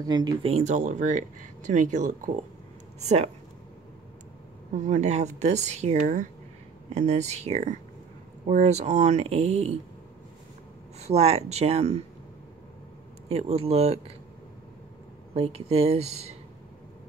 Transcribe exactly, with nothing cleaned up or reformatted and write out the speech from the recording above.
We're gonna do veins all over it to make it look cool. So we're going to have this here and this here. Whereas on a flat gem, it would look like this.